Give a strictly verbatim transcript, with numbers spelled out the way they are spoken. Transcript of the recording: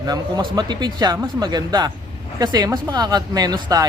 Na kung mas matipid siya, mas maganda. Kasi mas makakamenos tayo.